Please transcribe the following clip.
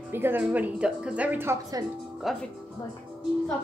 Because every top 10, every like top.